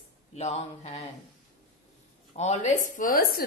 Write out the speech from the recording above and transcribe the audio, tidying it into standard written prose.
Long hand. Always first.